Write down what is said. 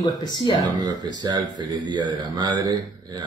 Especial. Un domingo especial, feliz Día de la Madre.